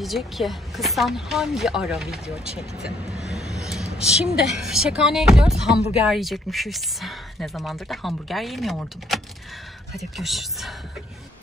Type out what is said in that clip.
Diyecek ki kız sen hangi ara video çektin? Şimdi Fişekhane'ye gidiyoruz. Hamburger yiyecekmişiz. Ne zamandır da hamburger yemiyordum. Hadi görüşürüz.